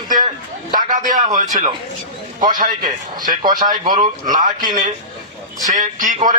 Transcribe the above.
টাকা দেওয়া হয়েছিল কসাইকে, সে কসাই গরু না কিনে সে কি করে।